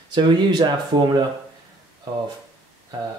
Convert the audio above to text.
So we'll use our formula of